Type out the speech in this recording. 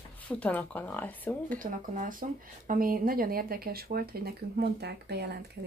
Futonokon alszunk. Futonokon alszunk, ami nagyon érdekes volt, hogy nekünk mondták bejelentkezés.